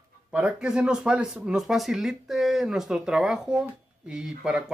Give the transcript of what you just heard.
Para que se nos facilite nuestro trabajo y para